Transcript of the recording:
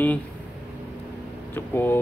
Cukup.